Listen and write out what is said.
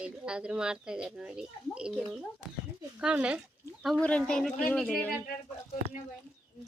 ಆದರೂ ಮಾಡ್ತಾ ಇದ್ದಾರೆ ನೋಡಿ. ಇನ್ನು ಕಾರಣ ಆ ಮೂರಂಟ.